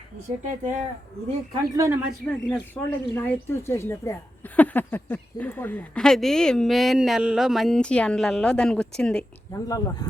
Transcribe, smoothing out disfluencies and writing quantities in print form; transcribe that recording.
ఈ చెట్టు అయితే ఇది కంట్లోనే మర్చిపోయిన, దీన్ని చూడలేదు, నా ఎత్తు వచ్చేసింది అప్పుడే తెలియకుండా. అది మే నెలలో మంచి ఎండలల్లో దాన్ని గుచ్చింది. ఎండలలో.